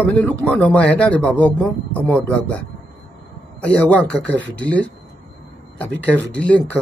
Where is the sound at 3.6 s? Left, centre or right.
Centre.